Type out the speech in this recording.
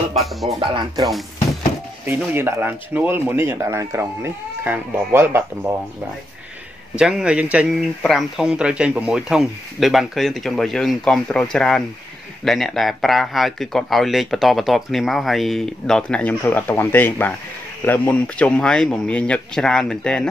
បាត់ដំបងដាក់ឡានក្រុង ពីនោះយើងដាក់ឡានឈ្នួល មួយនេះយើងដាក់ឡានក្រុង នេះខាងបវលបាត់ដំបងបាទ។ អញ្ចឹងយើងចេញ5ធុង ត្រូវចេញ6ធុង ដោយបានឃើញតិជនរបស់យើងគ្រប់ត្រូលច្រើន ដែលអ្នកដែលប្រើហើយគឺគាត់ឲ្យលេខបន្តបន្តគ្នាមក ហើយដល់ថ្នាក់ខ្ញុំធ្វើអត់ទាន់ទេបាទ។ លើមុនភ្ជុំហើយមមាញឹកច្រើនមែនទែនណា។